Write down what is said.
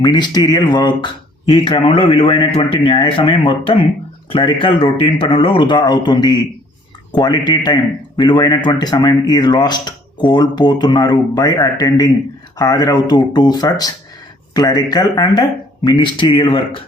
Ministerial work. ఈ క్రమంలో విలువైనటువంటి న్యాయ సమయం మొత్తం క్లరికల్ రొటీన్ పనుల్లో వృధా అవుతుంది. క్వాలిటీ టైం, విలువైనటువంటి సమయం, is last, కోల్పోతున్నారు, by attending, హాజరవుతూ, to such clerical and ministerial work.